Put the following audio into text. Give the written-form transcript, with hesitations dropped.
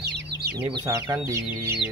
Ini usahakan di